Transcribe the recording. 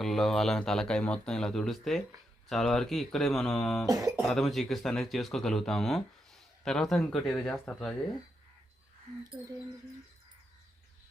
అలానే తలకాయ మొత్తం ఇలా తుడిస్తే చాలా వరకు ఇక్కడే మనం ప్రథమ చికిత్స అనేది చేసుకోగలుగుతాము. తర్వాత ఇంకోటి ఏదో చేస్తారు రాజీ. ఇంకోటి ఏంటిది?